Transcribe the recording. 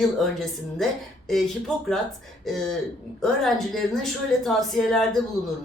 Yıl öncesinde Hipokrat öğrencilerine şöyle tavsiyelerde bulunur.